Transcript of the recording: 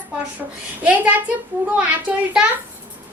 স্পর্শ। এই যাচ্ছে পুরো আঁচলটা।